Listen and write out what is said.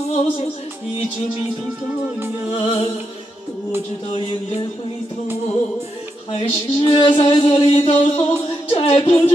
像一只迷途羔羊，不知道应该回头，还是在这里等候，在不。